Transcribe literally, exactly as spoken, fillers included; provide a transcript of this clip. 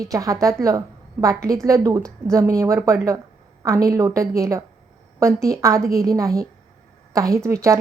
तिच्या हातातलं बाटलीतलं दूध जमिनीवर पडलं आणि लोटत गेलं. पण ती आत गेली नाही. काहीच विचारलं.